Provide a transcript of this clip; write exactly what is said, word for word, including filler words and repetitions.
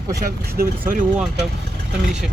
Почати дивитися Оріон, там, там ще.